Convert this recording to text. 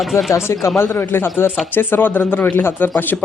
7400, कमाल दर भेटले 7700, सर्वात दर भेटले 7500.